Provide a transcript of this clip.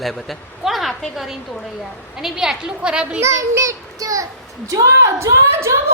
લાય બતા. કોણ હાથે કરીને તોડે યાર? અને બી આટલું ખરાબ રીતે. જો જો જો.